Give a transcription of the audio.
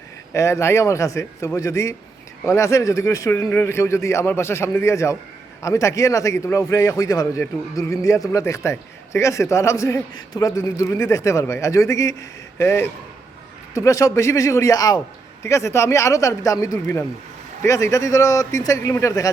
নাই আমার কাছে। তবু যদি মানে আছে না, যদি কোনো স্টুডেন্ট কেউ যদি আমার বাসার সামনে দিয়ে যাও, আমি থাকিয়ে না থাকি, তোমরা উপরে ইয়া কইতে পারো যে একটু দূরবীন দিয়া তোমরা দেখতাই, ঠিক আছে? তো আরামসে তোমরা দূরবীন দিয়ে দেখতে পারবাই। আর যদি দেখি তোমরা সব বেশি বেশি করিয়া আও, ঠিক আছে, তো আমি আরও তার দামি দূরবীন আনবো, ঠিক আছে? এটাতে ধরো 3-4 কিলোমিটার দেখা।